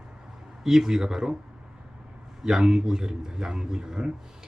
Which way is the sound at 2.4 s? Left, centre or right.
Centre.